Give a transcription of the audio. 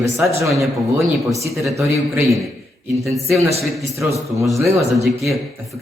Висаджування павлонії по всій території України. Інтенсивна швидкість росту можлива завдяки